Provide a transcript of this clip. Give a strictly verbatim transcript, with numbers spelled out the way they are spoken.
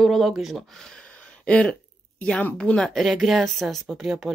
Neurologai žino. Ir jam būna regresas po priepuolio.